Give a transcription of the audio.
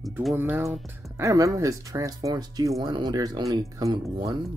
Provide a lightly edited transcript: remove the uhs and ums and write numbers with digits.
Dual mount. I remember his Transformers G1 when there's only come with one.